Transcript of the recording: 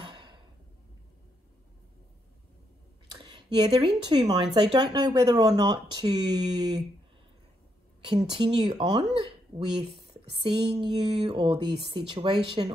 Yeah, they're in two minds. They don't know whether or not to continue on with seeing you or this situation,